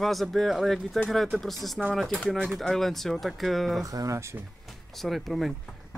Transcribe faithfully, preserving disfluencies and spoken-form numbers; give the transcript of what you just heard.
Vás zabije, ale jak víte, jak hrajete prostě s náma na těch United Islands, jo, tak... Uh... Bacha, Jonáši. Sorry, promiň.